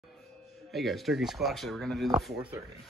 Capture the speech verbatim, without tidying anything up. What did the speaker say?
Hey guys, Turkey's Clock said we're gonna do the four thirty.